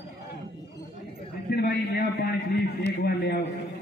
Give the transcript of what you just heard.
नितिन भाई ले आओ पानी प्लीज, एक बार ले आओ।